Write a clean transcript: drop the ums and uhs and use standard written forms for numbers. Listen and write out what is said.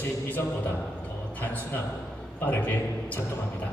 이전보다 더 단순하고 빠르게 작동합니다.